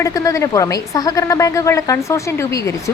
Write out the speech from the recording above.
എടുക്കുന്നതിന് പുറമെ സഹകരണ ബാങ്കുകളുടെ കൺസോർഷ്യം രൂപീകരിച്ചും.